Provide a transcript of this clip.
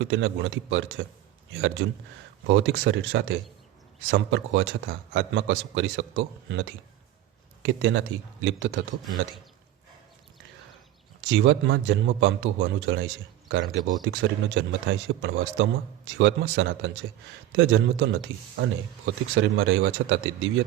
તેના ગુણોથી પર છે. હે અર્જુન, ભૌતિક શરીર સાથે સંપર્ક હોવા છતાં આત્મા કશું કરી શકતો નથી કે તેનાથી લિપ્ત થતો નથી. જીવાત્મા જન્મ પામતો હોવાનું જણાય છે, કારણ કે ભૌતિક શરીરનો જન્મ થાય છે, પણ વાસ્તવમાં જીવાત્મા સનાતન છે. તે જન્મતો નથી અને ભૌતિક શરીરમાં રહેવા છતાં તે દિવ્ય.